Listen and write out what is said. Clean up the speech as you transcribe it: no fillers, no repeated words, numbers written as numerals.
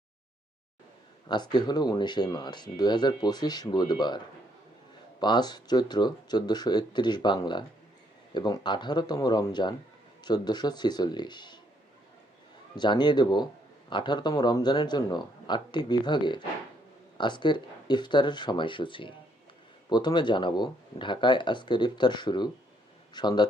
আজকে হলো 19শে মার্চ 2025 বুধবার, 5 চৈত্র 1431 বাংলা এবং 18তম রমজান 1446। জানিয়ে দেব 18তম রমজানের জন্য 8টি বিভাগের আজকের ইফতারের সময়সূচি। প্রথমে জানাবো ঢাকায় আজকের ইফতার শুরু সন্ধ্যা।